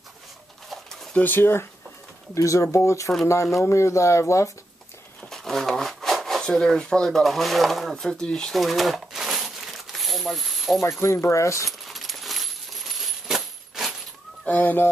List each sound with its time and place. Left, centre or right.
1.1 s speech: left
2.3 s speech: left
5.3 s speech: centre
8.5 s crumpling: centre
11.0 s speech: left
11.8 s coin: centre
14.4 s speech: left